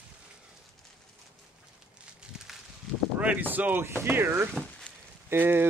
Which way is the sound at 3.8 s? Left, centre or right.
Right.